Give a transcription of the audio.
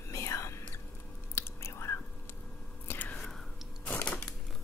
Mais voilà.